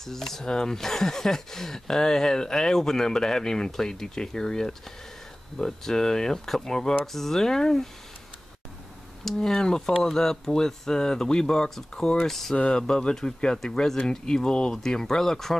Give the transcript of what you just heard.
I opened them, but I haven't even played DJ Hero yet. But, yep, a couple more boxes there. And we'll follow that up with the Wii box, of course. Above it, we've got the Resident Evil, the Umbrella Chronicles.